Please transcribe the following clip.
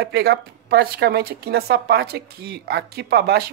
Pegar praticamente aqui nessa parte aqui. Aqui pra baixo.